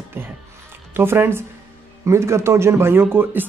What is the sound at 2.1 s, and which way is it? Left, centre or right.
Speech, right.